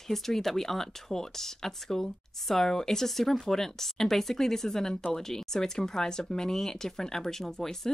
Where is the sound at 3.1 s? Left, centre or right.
Centre.